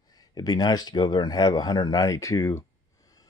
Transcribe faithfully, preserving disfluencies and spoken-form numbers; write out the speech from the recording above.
It'd be nice to go there and have a hundred ninety-two.